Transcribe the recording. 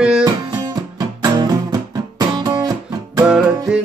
But I didn't.